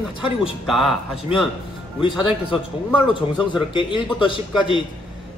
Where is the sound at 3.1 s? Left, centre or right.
Centre.